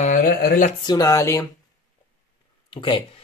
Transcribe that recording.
Relazionali. Ok.